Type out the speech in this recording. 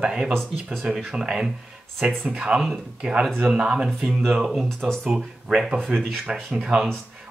Was ich persönlich schon einsetzen kann. Gerade dieser Namenfinder und dass du Rapper für dich sprechen kannst.